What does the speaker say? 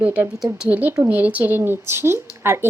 এটার ভিতর ঢেলে একটু নেড়ে চেড়ে নিচ্ছি। আর